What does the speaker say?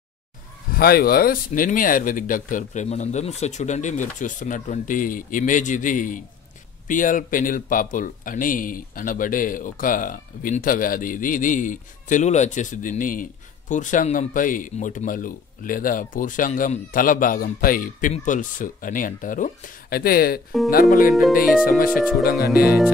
Hi was, నేను మీ ayurvedic doctor Premanandam. So చూడండి, మీరు చూస్తున్నటువంటి ఇమేజ్ ఇది పిఎల్ పెనిల్ పాపుల్ అని అనబడే ఒక వింత వ్యాధి. ఇది తెలుగులో వచ్చేసి దీన్ని పురుషాంగంపై మొటిమలు లేదా పురుషాంగం తల భాగంపై పింపుల్స్ అని అంటారు. అయితే నార్మల్గా ఏంటంటే ఈ సమస్య చూడంగానే